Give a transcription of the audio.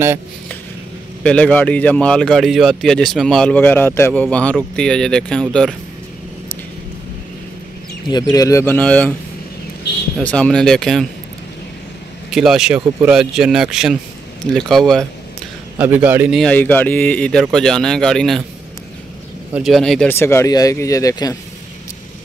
है। पहले गाड़ी या माल गाड़ी जो आती है जिसमें माल वगैरह आता है वो वहाँ रुकती है। ये देखें उधर ये भी रेलवे बना हुआ है। सामने देखें किला शेखुपुरा जंक्शन लिखा हुआ है। अभी गाड़ी नहीं आई, गाड़ी इधर को जाना है गाड़ी ने, और जो है ना इधर से गाड़ी आएगी। ये देखें।